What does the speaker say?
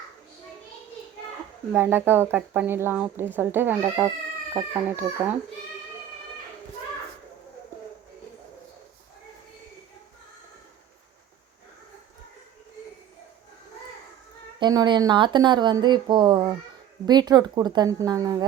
வெண்டைக்காவை cut பண்ணிடலாம் அப்படின்னு சொல்லிட்டு வெண்டைக்காய் கட் பண்ணிகிட்ருக்கேன். என்னுடைய நாத்தனார் வந்து இப்போது பீட்ரூட் கொடுத்து அனுப்புனாங்கங்க.